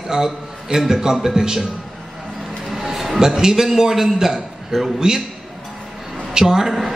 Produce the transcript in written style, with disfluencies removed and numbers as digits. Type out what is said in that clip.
Out in the competition. But even more than that, her wit, charm,